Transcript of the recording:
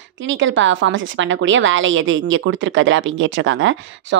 Clinical pharmacist பண்ணக்கூடிய வேலை எது இங்கே கொடுத்துருக்கிறதுல அப்படின்னு கேட்டிருக்காங்க. ஸோ